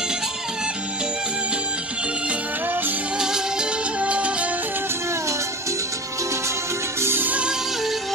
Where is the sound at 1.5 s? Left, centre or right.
Right.